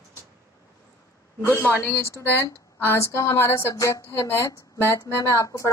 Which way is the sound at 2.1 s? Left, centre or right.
Left.